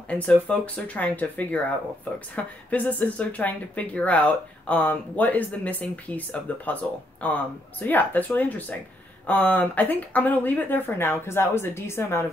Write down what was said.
And so folks are trying to figure out, well, folks, physicists are trying to figure out what is the missing piece of the puzzle. So yeah, that's really interesting. I think I'm going to leave it there for now because that was a decent amount of